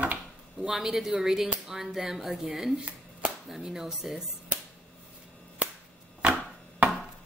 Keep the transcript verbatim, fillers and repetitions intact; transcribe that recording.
Want me to do a reading on them again? Let me know, sis.